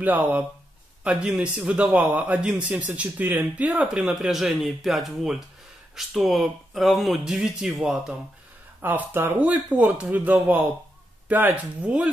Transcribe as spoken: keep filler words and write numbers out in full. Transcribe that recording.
Один, выдавала один целых семьдесят четыре ампера при напряжении пять вольт, что равно девяти ваттам. А второй порт выдавал пять вольт.